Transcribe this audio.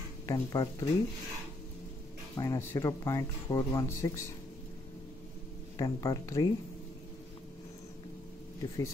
10 power 3 minus 0.416 10 power 3. If we